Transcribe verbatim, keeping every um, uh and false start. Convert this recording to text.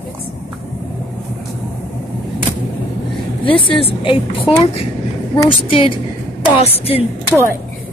This is a pork roasted Boston butt.